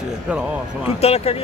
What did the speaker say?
Però insomma. Tutta la carriera.